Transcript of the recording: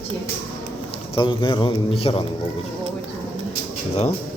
Та тут, наверное, ніхера не ловить. Ловить. Да?